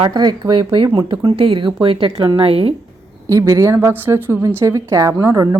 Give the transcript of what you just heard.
Water ఎక్కువైపోయి ముట్టుకుంటే ఇరిగిపోయేటట్లున్నాయి. ఈ బిర్యానీ బాక్స్లో చూపించేవి కేవలం 2.